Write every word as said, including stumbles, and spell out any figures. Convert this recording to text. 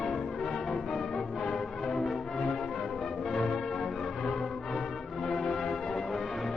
(no speech)